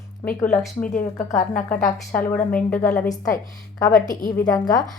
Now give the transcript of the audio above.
మీకు లక్ష్మీదేవి యొక్క కరుణ కటాక్షాలు కూడా మెండుగా లభిస్తాయి. కాబట్టి ఈ విధంగా.